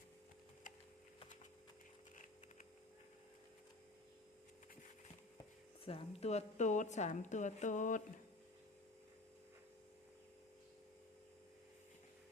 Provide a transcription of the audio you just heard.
สามตัวโตดสามตัวโตด